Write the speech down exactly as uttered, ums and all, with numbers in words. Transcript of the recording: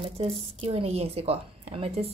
ꯑꯦꯃꯦꯊꯤꯁꯀꯤ ꯑꯣꯏꯅ ꯌꯦꯡꯁꯦꯀꯣ꯫ ꯑꯦꯃꯦꯊꯤꯁ।